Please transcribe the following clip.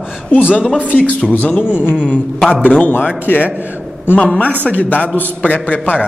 Usando uma fixture, usando um padrão lá que é uma massa de dados pré-preparada.